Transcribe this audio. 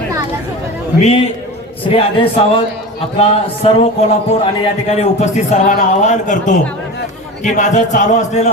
मी श्री आदेश सावंत आपला सर्व कोल्हापूर आणि या ठिकाणी उपस्थित सर्वांना आवाहन करतो की माझं चालू असलेलं.